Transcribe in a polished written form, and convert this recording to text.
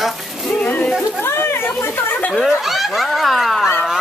Wow!